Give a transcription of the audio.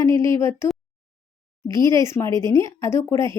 ನಾನಿಲ್ಲಿ ಇವತ್ತು ಗೀ ರೈಸ್ ಮಾಡಿದ್ದೀನಿ, ಅದು ಕೂಡ.